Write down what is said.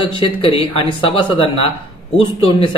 शेतकरी आणि सभासदांना ऊस तोडणीसाठी.